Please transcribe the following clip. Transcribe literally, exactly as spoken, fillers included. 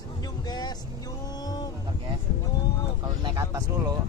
Senyum guys, senyum. Bentar, guys. Senyum. Kalau naik atas dulu.